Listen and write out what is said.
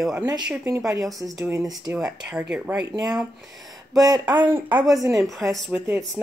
I'm not sure if anybody else is doing this deal at Target right now, but I wasn't impressed with it. It's